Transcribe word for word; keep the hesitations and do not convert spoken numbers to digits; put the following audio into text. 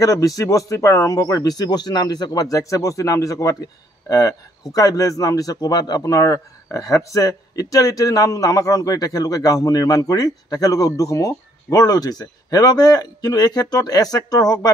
তেখেতে B C বস্তিৰ পৰা আৰম্ভ কৰি বি চি বস্তি নাম দিছে, ক'ৰবাত জেকচে বস্তি নাম দিছে, ক'ৰবাত শুকাই ভিলেজ নাম দিছে, ক'ৰবাত আপোনাৰ হেপচে ইত্যাদি ইত্যাদি নাম নামাকৰণ কৰি তেখেতলোকে গাঁওসমূহ নিৰ্মাণ কৰি তেখেতলোকে উদ্যোগসমূহ গঢ় লৈ উঠিছে। সেইবাবে কিন্তু এই ক্ষেত্ৰত এ ছেক্টৰ হওক বা।